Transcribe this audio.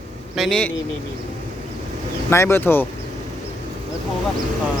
ในนี้ มี ในเบอร์โทร เบอร์โทรก็